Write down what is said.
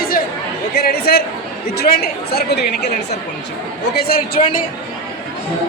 Okay, ready sir. ఇది చూడండి sir, కొద్దిగా వెనక్కి వెళ్ళండి సార్ కొంచెం. ఓకే సార్, ఇది చూడండి.